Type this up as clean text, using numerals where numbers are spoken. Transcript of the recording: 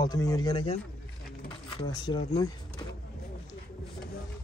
Ming yurgan ekan. Краски родной.